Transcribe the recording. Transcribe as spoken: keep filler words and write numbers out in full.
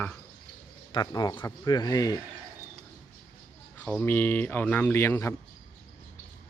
ตัดออกครับเพื่อให้ เขามีเอาน้ำเลี้ยงครับ